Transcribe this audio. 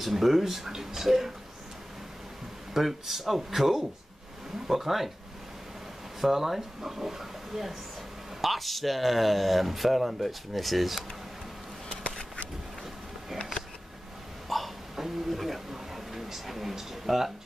Some booze? Boots. Oh, cool. What kind? Fur lined? Yes. Awesome! Fur lined boots from this is. Yes. Oh, there we go.